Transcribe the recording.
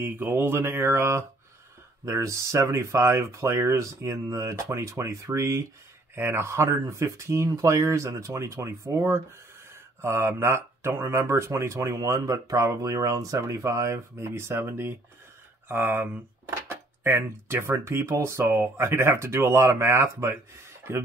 Golden Era. There's 75 players in the 2023 and 115 players in the 2024. Don't remember 2021, but probably around 75, maybe 70. And different people, so I'd have to do a lot of math, but